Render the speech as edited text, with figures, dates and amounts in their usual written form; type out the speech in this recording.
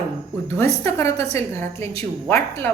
उद्ध्वस्त करत असेल, घरातल्यांची वाट लावत.